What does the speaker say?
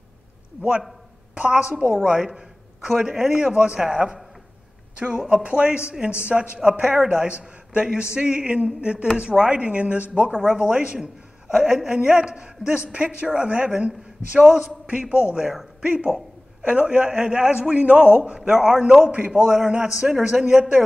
What possible right could any of us have to a place in such a paradise that you see in this writing in this book of Revelation? And yet, this picture of heaven shows people there, people. And as we know, there are no people that are not sinners, and yet they're